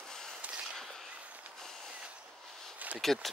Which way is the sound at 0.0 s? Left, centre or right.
Centre.